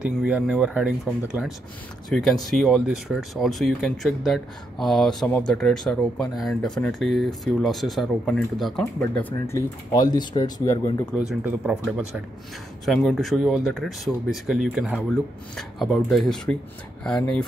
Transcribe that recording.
We are never hiding from the clients. So you can see all these trades. Also you can check that some of the trades are open and definitely few losses are open into the account, but definitely all these trades we are going to close into the profitable side. So I'm going to show you all the trades. So basically you can have a look about the history, and if